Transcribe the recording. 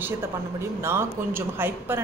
விஷயத்தை பண்ண முடியும். நான் கொஞ்சம் ஹைப்பர்.